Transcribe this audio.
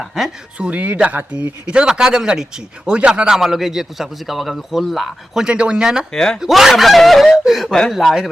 হ্যাঁ, চুরি, ডাকাতি, ইতা তো বাক্কা আগে আমি ছাড়িছি। ওই যে আপনারা আমার লগে যে কুচাকুচি কাওয়াকাওয়ি করলা, কইন চাইন ইটা অন্যায় না? হ্যাঁ? ও, আমরা করলাম। ভাই, লাই রে।